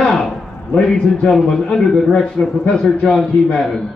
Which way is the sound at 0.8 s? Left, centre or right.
Centre.